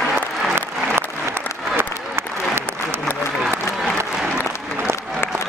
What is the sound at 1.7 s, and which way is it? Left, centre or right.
Applause, right.